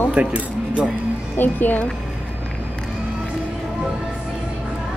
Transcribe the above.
Thank you. Enjoy. Thank you.